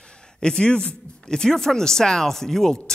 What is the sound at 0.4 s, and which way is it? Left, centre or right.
A man's voice, centre.